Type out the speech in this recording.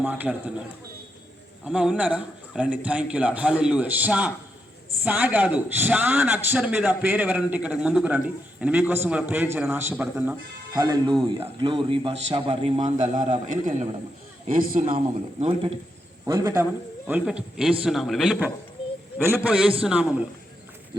మాట్లాడుతున్నాడు. అమ్మ ఉన్నారా? రండి. Thank you Lord. Hallelujah. Shah సా కాదు, షా అని అక్షరం మీద పేరు ఎవరంటే ఇక్కడ ముందుకు రండి. నేను మీకోసం కూడా ప్రేయర్ చేయాలని ఆశపడుతున్నా. హల్లెలూయా. గ్లోరీ బా షాబా రిమాంద లారా. వెనక నిలబడమ్మా. ఏసు నామములో నువ్వు వదిలిపెట్టు, వదిలిపెట్టామని వదిలిపెట్టు. ఏసు నామములో వెళ్ళిపో, వెళ్ళిపో ఏసు నామములో.